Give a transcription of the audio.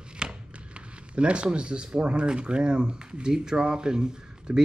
The next one is this 400 gram deep drop, and to be